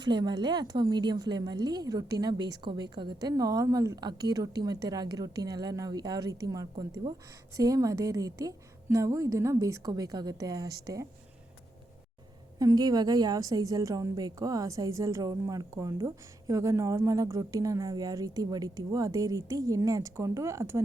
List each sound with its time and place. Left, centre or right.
0.0 s a woman's voice: right
4.0 s speech: right
7.0 s speech: right
7.5 s speech: right
9.9 s speech: right
12.5 s speech: right